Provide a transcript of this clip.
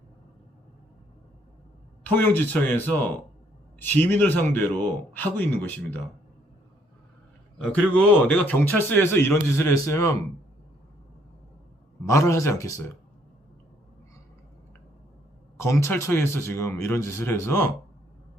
통영지청에서 시민을 상대로 하고 있는 것입니다. 그리고 내가 경찰서에서 이런 짓을 했으면 말을 하지 않겠어요. 검찰청에서 지금 이런 짓을 해서.